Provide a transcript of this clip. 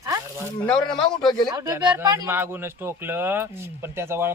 नवऱ्याने मागून ठोकेले. अहो, डब्यावर पाडले. मागूनच ठोकलं, पण त्याचा वाळ.